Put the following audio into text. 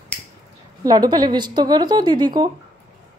लाडू पहले विश तो करो तो दीदी को।